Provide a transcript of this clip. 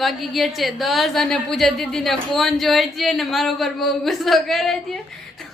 વાગી ગયા છે 10 અને પૂજા દીદીને ફોન જોઈ છે અને મારા ઉપર બહુ ગુસ્સો કરે છે.